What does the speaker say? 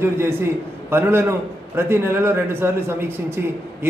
చేసి పనులను ప్రతి నెలలో 2 సార్లు సమీక్షించి.